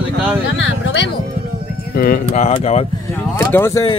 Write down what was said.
Mamá, probemos. Ajá, cabal. Entonces.